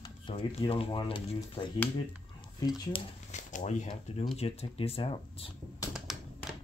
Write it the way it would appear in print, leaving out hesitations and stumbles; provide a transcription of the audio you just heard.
So if you don't want to use the heated feature, all you have to do is just take this out.